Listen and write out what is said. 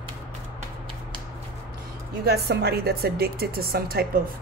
You got somebody that's addicted to some type of